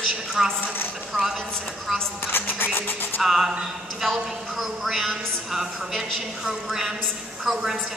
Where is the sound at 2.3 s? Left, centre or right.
Left.